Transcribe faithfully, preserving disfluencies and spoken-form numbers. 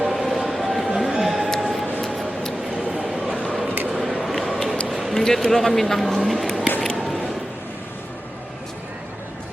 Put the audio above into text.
음. 이제 들어갑니다.